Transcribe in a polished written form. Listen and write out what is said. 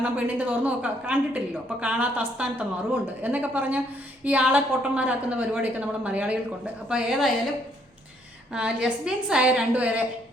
പെണ്ണിന്റെ തുറന്നു നോക്കാം കണ്ടിട്ടില്ലല്ലോ, അപ്പോൾ കാണാത്ത അസ്ഥാനത്തെ മറുവുണ്ട് എന്നൊക്കെ പറഞ്ഞ് ഈ ആളെ പൊട്ടന്മാരാക്കുന്ന പരിപാടിയൊക്കെ നമ്മുടെ മലയാളികൾക്കുണ്ട്. അപ്പോൾ ഏതായാലും ലെസ്ബിയൻസായ രണ്ടുപേരെ